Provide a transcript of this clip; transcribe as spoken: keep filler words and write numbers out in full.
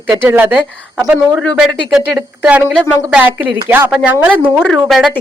Ticket ഉള്ളത്. അപ്പൊ നൂറ് രൂപയുടെ ടിക്കറ്റ് എടുക്കുകയാണെങ്കിൽ നമുക്ക് ബാക്കിലിരിക്കാം. അപ്പൊ ഞങ്ങൾ നൂറ് രൂപയുടെ.